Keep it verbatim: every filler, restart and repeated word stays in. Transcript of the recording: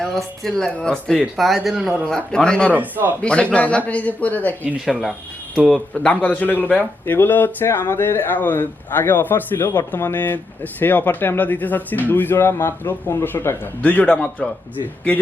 অস্থির লাগে, অস্থির। পায়ে দিলে নরম, আপনি পায়ে অনেক নরম। অনেক নরম না? বিশ্বাস না হলে আপনি নিজে পরে দেখেন। ইনশাল্লাহ। তো দাম কত ছিল এগুলো ভাইয়া? এগুলো হচ্ছে আমাদের আহ, আগে অফার ছিল, বর্তমানে সেই অফারটা আমরা দিতে চাচ্ছি দুই জোড়া মাত্র পনেরোশো টাকা। দুই জোড়া মাত্র? জি। কেউ।